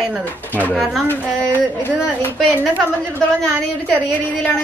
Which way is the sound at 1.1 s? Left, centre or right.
Left.